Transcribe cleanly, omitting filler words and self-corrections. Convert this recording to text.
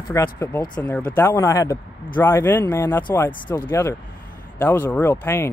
I forgot to put bolts in there, but that one I had to drive in, man. That's why it's still together. That was a real pain.